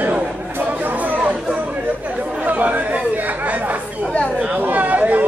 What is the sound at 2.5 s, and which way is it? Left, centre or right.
Chatter, right.